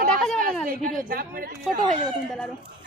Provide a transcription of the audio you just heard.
দেখা যাবে না নাহলে ভিডিওতে, ছোট হয়ে যাবে তুমি তাহলে আরো।